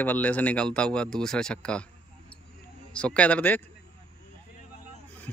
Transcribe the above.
बल्ले से निकलता हुआ दूसरा छक्का। सुक्का इधर देख।